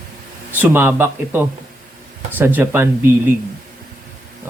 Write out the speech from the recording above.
Sumabak ito sa Japan B-League.